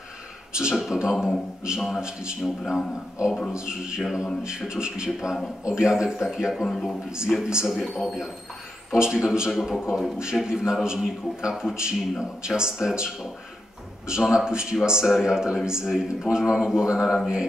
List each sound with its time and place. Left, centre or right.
0.6 s a man's voice: centre
6.7 s speech: centre
7.3 s a man's voice: centre
7.6 s speech: centre
8.9 s a man's voice: centre